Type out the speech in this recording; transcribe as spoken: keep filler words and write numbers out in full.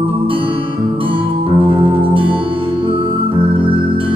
(no speech)